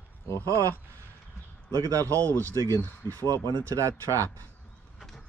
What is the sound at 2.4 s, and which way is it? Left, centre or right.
Speech, right.